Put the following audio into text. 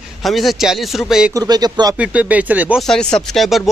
हम इसे 40 रुपये 1 रुपये के प्रॉफिट पे बेच रहे हैं। बहुत सारे सब्सक्राइबर।